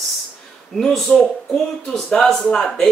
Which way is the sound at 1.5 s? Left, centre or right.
Centre.